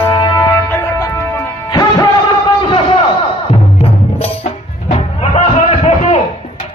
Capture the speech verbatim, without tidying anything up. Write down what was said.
ପଶୁ।